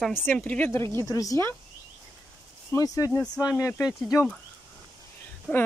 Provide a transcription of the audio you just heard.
Всем привет, дорогие друзья! Мы сегодня с вами опять идем.